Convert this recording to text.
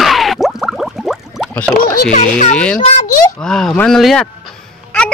Masukin. Lagi. Wah, mana lihat?